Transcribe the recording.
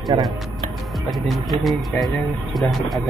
Sekarang Presiden di sini kayaknya sudah agak.